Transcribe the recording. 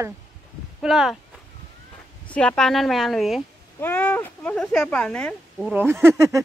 Kula siap panen mean wi. Wah, masa siap panen? Urung.